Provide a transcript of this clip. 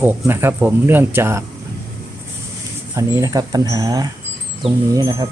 6 นะครับผมเนื่องจาก อันนี้นะครับปัญหาตรงนี้นะครับ